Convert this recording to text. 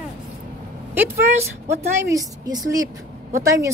Eat first. What time you sleep? What time you